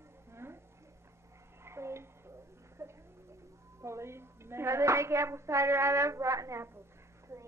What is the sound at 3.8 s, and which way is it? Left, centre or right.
A woman's voice, right.